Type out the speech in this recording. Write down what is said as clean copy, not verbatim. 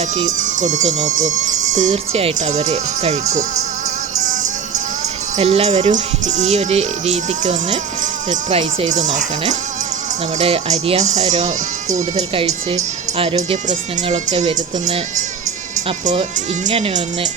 ഉണ്ടാക്കി കൊടുത്തു നോക്കൂ, തീർച്ചയായിട്ടും അവർ കഴിക്കും. എല്ലാവരും ഈ ഒരു രീതിക്കൊന്ന് ട്രൈ ചെയ്ത് നോക്കണേ. നമ്മുടെ അരിയാഹാരം കൂടുതൽ കഴിച്ച് ആരോഗ്യ പ്രശ്നങ്ങളൊക്കെ വരുത്തുന്ന, അപ്പോൾ ഇങ്ങനെ ഒന്ന്.